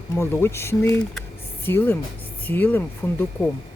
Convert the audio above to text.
Молочний з цілим фундуком.